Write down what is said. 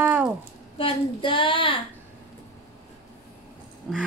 Ganda!